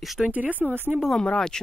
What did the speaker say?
И что интересно, у нас не было мрачно.